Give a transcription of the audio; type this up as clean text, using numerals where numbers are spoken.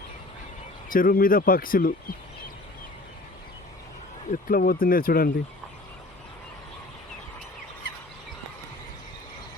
చెరువు మీద పక్షులు ఎట్లా పోతున్నాయో చూడండి.